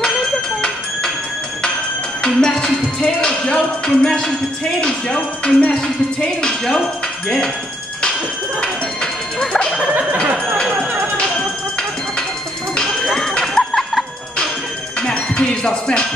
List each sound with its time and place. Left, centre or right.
2.2 s music: centre
8.5 s music: centre
13.0 s music: centre
13.3 s a sound: centre
15.0 s music: centre